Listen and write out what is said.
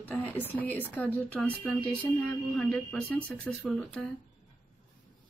होता है, इसलिए इसका जो ट्रांसप्लांटेशन है वो 100% सक्सेसफुल होता है।